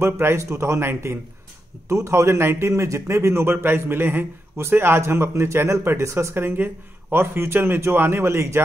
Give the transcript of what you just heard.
Prize 2019 में जितने भी नोबेल प्राइज मिले हैं उसे आज हम अपने चैनल पर डिस्कस करेंगे और फ्यूचर में जो आने वाले एग्जाम।